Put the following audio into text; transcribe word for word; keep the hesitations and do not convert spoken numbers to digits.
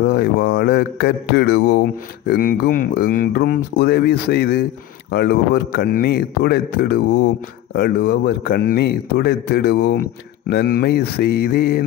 வாழ கற்றிடுவோம். எங்கும் என்றும் உதவி செய்து அழுபவர் கண்ணீர் துடைத்திடுவோம், அழுபவர் கண்ணீர் துடைத்திடுவோம். நன்மை செய்தே.